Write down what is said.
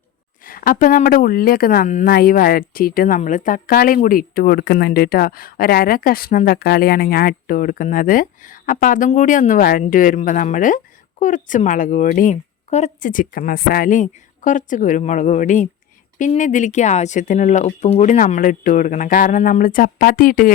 അപ്പോൾ നമ്മുടെ ഉള്ളിയൊക്കെ നന്നായി വഴറ്റിയിട്ട് നമ്മൾ തക്കാളിയും കൂടി ഇട്ട് കൊടുക്കുന്നുണ്ട് കേട്ടോ. ഒരര കഷ്ണം തക്കാളിയാണ് ഞാൻ ഇട്ട് കൊടുക്കുന്നത്. അപ്പോൾ അതും കൂടി ഒന്ന് വഴണ്ടി വരുമ്പോൾ നമ്മൾ കുറച്ച് മുളക് പൊടിയും കുറച്ച് ചിക്കൻ മസാലയും കുറച്ച് കുരുമുളക് പൊടിയും പിന്നെ ഇതിലേക്ക് ആവശ്യത്തിനുള്ള ഉപ്പും കൂടി നമ്മൾ ഇട്ട് കൊടുക്കണം. കാരണം നമ്മൾ ചപ്പാത്തി ഇട്ട്